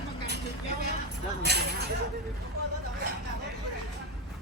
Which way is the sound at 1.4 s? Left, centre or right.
Right.